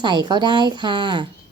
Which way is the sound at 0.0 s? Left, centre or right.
Centre.